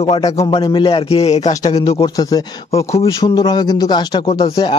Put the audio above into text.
কয়টা কোম্পানি মিলে আর কি এই কাজটা কিন্তু করতেছে। খুবই সুন্দরভাবে কিন্তু কাজটা করতেছে।